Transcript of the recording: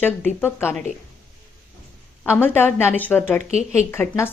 दीपक कानडे, अंमलदार ज्ञानेश्वर रडके हे घटना.